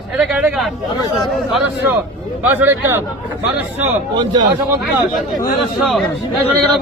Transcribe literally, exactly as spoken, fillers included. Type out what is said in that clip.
এটা কার? এটা কার? বারোশো, বারোশো টাকা, বারোশো পঞ্চাশ, বারোশো পঞ্চাশ, তেরোশো, তেরোশো টাকা।